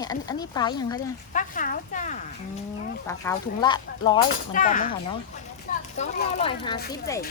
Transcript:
อันนี้ปลาอย่างคะเนี่ย ปลาขาวจ้า อ๋อปลาขาวถุงละ100เหมือนกันนะคะเนาะ 2 ห่อ 150เลย